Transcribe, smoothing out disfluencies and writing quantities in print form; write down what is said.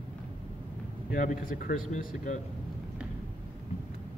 Yeah, because of Christmas, it got.